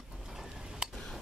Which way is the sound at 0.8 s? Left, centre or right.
Centre.